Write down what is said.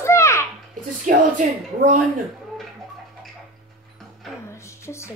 That? It's a skeleton! Run! Oh, it's just a